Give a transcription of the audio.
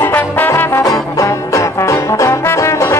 (no speech)